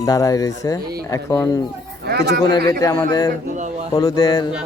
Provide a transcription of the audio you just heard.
দাঁড়ায় রয়েছে। এখন কিছুক্ষণের ভিতরে আমাদের হলুদের।